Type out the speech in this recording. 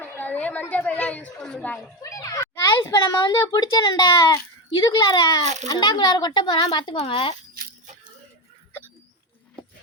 கூடாது, மஞ்சள் பை தான் யூஸ் பண்ணணும். காய்ஸ், இப்போ நம்ம வந்து பிடிச்ச நண்டை இதுக்குள்ளார அண்டாக்குள்ளார கொட்ட போகிறோம், பார்த்துக்கோங்க.